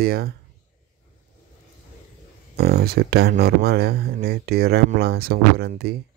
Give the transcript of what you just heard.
Ya. Sudah normal ya, ini direm langsung berhenti.